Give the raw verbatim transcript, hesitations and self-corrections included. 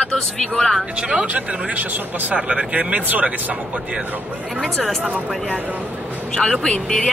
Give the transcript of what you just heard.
Svigolando. E c'è gente che non riesce a sorpassarla perché è mezz'ora che stiamo qua dietro. È mezz'ora stiamo qua dietro. Cioè, allora, quindi.